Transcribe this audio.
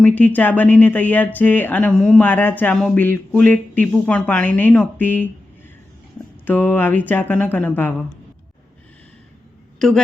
મીઠી ચા બનીને તૈયાર છે અને હું મારા ચામાં બિલકુલ એક ટીપું પણ પાણી નહીં નાખતી. તો આવી ચા કને કને ભાવે? તો.